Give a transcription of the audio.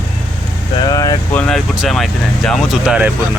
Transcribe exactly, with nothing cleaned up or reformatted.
तर एक पूर्ण कुठचं आहे माहिती नाही, जामच उतार आहे पूर्ण.